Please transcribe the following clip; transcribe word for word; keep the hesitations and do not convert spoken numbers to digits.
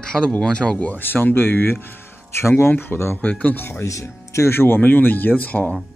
它的补光效果相对于全光谱的会更好一些。这个是我们用的野草啊。